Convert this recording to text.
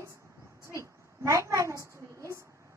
3. 9 minus 3 is